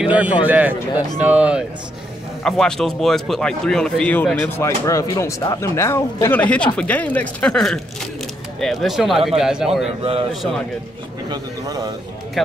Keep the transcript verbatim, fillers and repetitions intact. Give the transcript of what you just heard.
Need that. The nuts. I've watched those boys put like three on the field, and it was like, bro, if you don't stop them now, they're gonna hit you for game next turn. Yeah, but they're still not good, guys. Don't worry. They're still not good. Just because it's the red eyes.